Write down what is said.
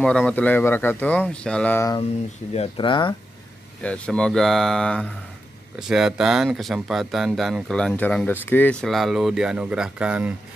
Warahmatullahi wabarakatuh. Salam sejahtera. Ya, semoga kesehatan, kesempatan, dan kelancaran rezeki selalu dianugerahkan.